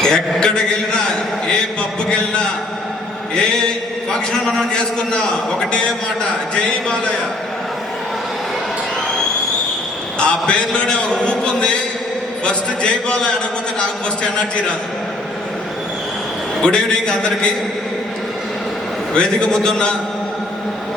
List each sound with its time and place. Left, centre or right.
0.0 s a man's voice: centre
2.0 s a sound: centre
4.3 s a man's voice: centre
10.2 s a man's voice: left
16.6 s a man's voice: centre
19.1 s a man's voice: centre